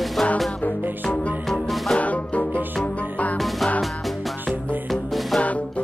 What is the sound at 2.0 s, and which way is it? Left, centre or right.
Music, left.